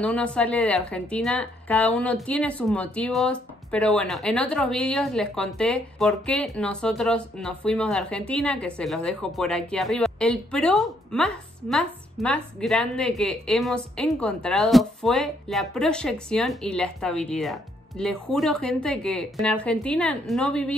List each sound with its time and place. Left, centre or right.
0.0 s a woman's voice: centre